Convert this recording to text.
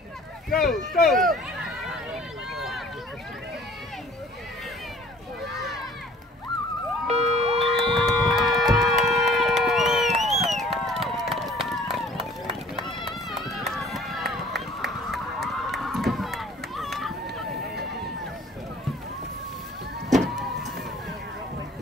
Go, go!